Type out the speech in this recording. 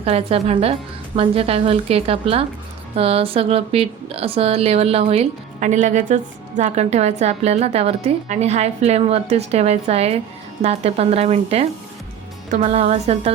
करायचं आहे भांडं, म्हणजे काय होईल, केक आपला सगळं पीठ असं लेवलला होईल. आणि लगेचच झाकण ठेवायचं आहे आपल्याला त्यावरती आणि हाय फ्लेमवरतीच ठेवायचं आहे 10 ते 15 मिनटे. तुम्हाला हवं असेल तर.